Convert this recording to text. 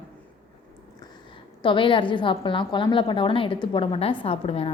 துவையல் அரைச்சி சாப்பிட்லாம். குழம்புல போட்டால் கூட நான் எடுத்து போட மாட்டேன், சாப்பிடுவேன் நான்.